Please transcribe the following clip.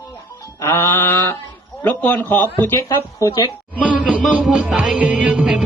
รบกวนขอโปรเจกต์ครับ โปรเจกต์ เมาก็เมา พอตายก็ยังให้